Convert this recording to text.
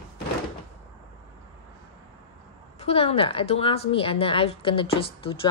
Put on there. I don't ask me, and then I'm gonna just do.